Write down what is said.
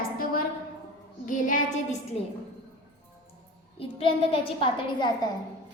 जास्त वर गेल्याचे दिसले. इथपर्यंत त्याची पातळी जात आहे.